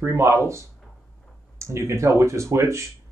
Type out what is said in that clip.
Three models, and you can tell which is which.